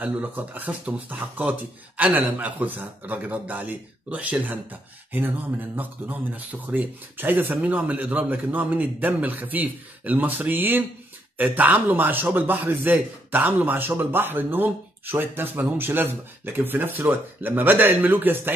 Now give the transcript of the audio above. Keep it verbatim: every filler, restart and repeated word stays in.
قال له لقد أخذت مستحقاتي، أنا لم اخذها. الراجل رد عليه روح شيلها انت. هنا نوع من النقد، نوع من السخرية، مش عايز اسميه نوع من الاضراب، لكن نوع من الدم الخفيف. المصريين تعاملوا مع شعوب البحر إزاي؟ تعاملوا مع شعوب البحر انهم شوية ناس ما لهمش لازمه، لكن في نفس الوقت لما بدا الملوك يستعين.